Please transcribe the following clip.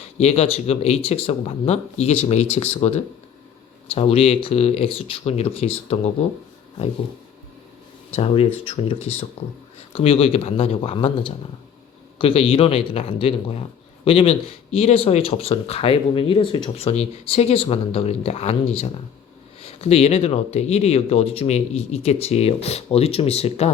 얘가 지금 hx하고 맞나? 이게 지금 hx거든? 자, 우리의 그 x축은 이렇게 있었던 거고, 아이고. 자, 우리 x축은 이렇게 있었고. 그럼 이거 이게 만나냐고? 안 만나잖아. 그러니까 이런 애들은 안 되는 거야. 왜냐면 1에서의 접선, 가에 보면 1에서의 접선이 3개에서 만난다 그랬는데 아니잖아. 근데 얘네들은 어때? 1이 여기 어디쯤에 있겠지. 어디쯤 있을까?